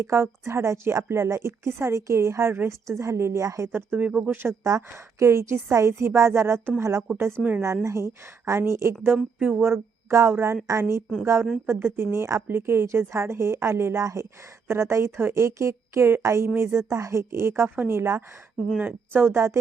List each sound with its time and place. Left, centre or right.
0.0 s a woman's voice: right
3.7 s speech: right
4.3 s a woman's voice: right
9.1 s speech: centre
9.6 s a woman's voice: right